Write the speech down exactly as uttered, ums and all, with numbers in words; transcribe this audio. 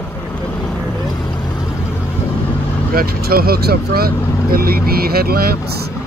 Got your tow hooks up front, L E D headlamps.